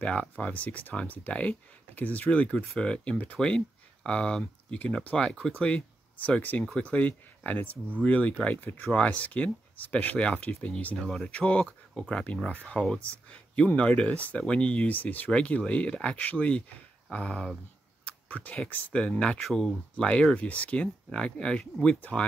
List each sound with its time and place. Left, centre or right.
0.0 s speech: left
8.9 s speech: left
11.0 s speech: centre
11.2 s speech: centre
19.4 s speech: centre